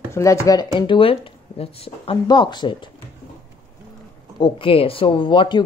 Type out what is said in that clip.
So let's get into it. Let's unbox it. Okay, so what you